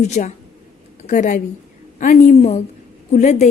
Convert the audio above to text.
पूजा करावी आणि मग.